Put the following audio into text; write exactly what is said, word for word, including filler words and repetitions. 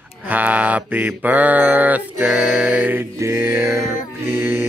Happy birthday, dear P.